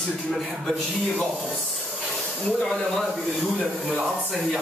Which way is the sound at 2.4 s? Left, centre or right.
Centre.